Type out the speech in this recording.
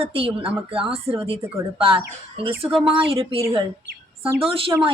நமக்கு ஆசீர்வதித்து கொடுப்பார். நீங்கள் சுகமாயிருப்பீர்கள், சந்தோஷமா.